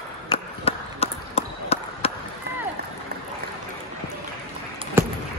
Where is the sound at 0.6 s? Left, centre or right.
Centre.